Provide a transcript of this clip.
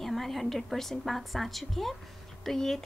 हमारे 100% मार्क्स आ चुके हैं। तो ये।